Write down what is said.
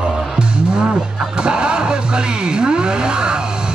तैयार हो कली।